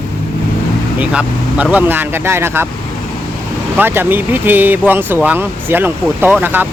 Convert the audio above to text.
นี่ครับมาร่วมงานกันได้นะครับ ก็จะมีพิธีบวงสรวงเสียหลวงปู่โต๊ะนะครับ